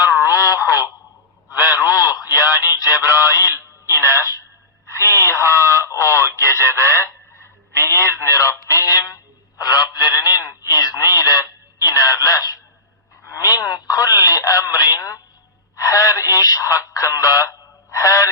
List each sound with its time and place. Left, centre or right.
0.0 s a sound: left
1.5 s radio: left
2.6 s a sound: left
3.9 s music: left
4.9 s radio: left
7.4 s telephone: left
10.7 s radio: left
11.9 s telephone: left
13.3 s radio: left